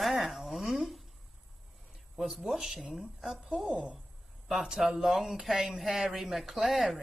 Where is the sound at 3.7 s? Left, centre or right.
Right.